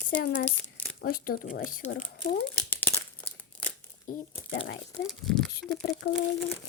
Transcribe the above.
Це у нас ось тут ось вверху. І давайте сюди приклеїмо.